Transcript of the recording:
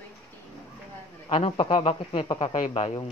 20, 200. Bakit may pagkakaiba yung